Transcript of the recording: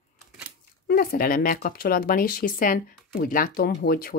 De szerelemmel kapcsolatban is, hiszen úgy látom, hogy